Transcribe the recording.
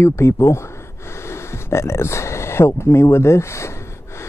Few people that has helped me with this.